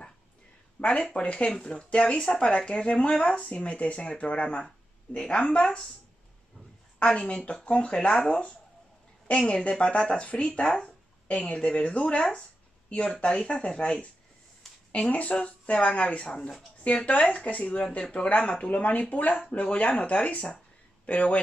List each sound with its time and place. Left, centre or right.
0.8 s speech: left
7.1 s speech: centre
16.3 s speech: centre
16.8 s speech: left